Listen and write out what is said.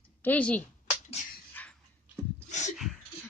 Daisy.